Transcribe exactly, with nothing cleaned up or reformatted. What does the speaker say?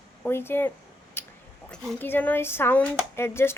ওই যে কি যেন ওই সাউন্ড অ্যাডজাস্ট।